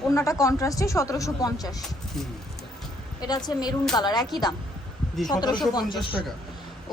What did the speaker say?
ওড়নাটা কন্ট্রাস্টে 1750। এটা হচ্ছে মেরুন কালার, একই দাম। জি, 1750 টাকা।